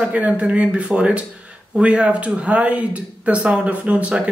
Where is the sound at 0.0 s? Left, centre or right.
Centre.